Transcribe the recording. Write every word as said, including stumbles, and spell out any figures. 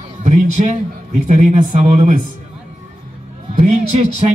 Birinchi viktorina savolimiz. Birinchi chang.